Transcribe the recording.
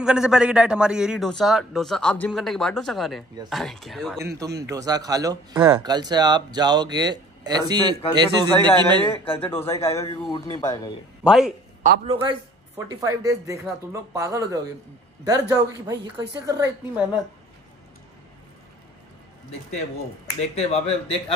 करने से पहले की डाइट हमारी ये रही, डोसा। डोसा आप जिम करने के बाद डोसा खा रहे हैं? Yes. अरे क्या बात। तुम डोसा खा लो, कल से आप जाओगे ऐसी जिंदगी में। कल से डोसा ही खाएगा क्योंकि उठ नहीं पाएगा ये। भाई आप लोग गाइस 45 डेज देखना, तुम लोग पागल हो जाओगे, डर जाओगे कि भाई ये कैसे कर रहा है इतनी मेहनत। देखते हैं वो, देखते हैं वहाँ पे, देख।